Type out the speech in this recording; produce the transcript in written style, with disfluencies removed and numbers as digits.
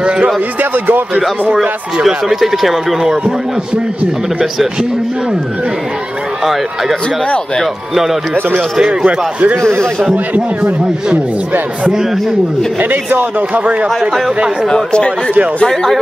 No, he's definitely going for Dude, I'm horrible. Yo, somebody take the camera. I'm doing horrible right now. I'm gonna miss it. All right, we gotta go. No, dude, somebody else take it quick. You're gonna leave like From Crawford High School, Danny Hayward. And Nate's on though, covering up Jacob today's poor quality skills.